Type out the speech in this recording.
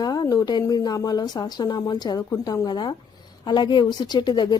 108 నామాలు సహస్రనామాలు చదువుకుంటాం కదా. అలాగే ఉసిరి చెట్టు దగ్గర.